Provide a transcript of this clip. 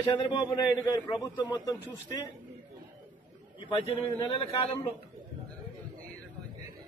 చంద్రబాబు నాయుడు గారి ప్రభుత్వం మొత్తం చూస్తే ఈ 18 నెలల కాలంలో.